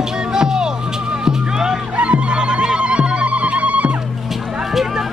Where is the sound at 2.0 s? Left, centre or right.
Right.